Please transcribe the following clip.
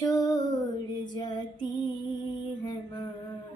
छोड़ जाती है माँ।